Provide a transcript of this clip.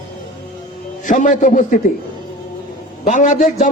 সম্মানিত উপস্থিতি, বাংলাদেশ।